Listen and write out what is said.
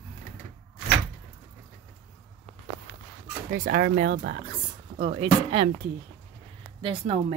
Here's our mailbox. Oh, it's empty. There's no mail.